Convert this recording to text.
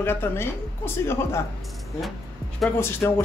Jogar também consiga rodar, né? Espero que vocês tenham gostado.